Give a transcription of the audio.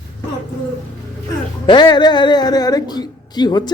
হ্যাঁ, আরে আরে আরে আরে, কি কি হচ্ছে?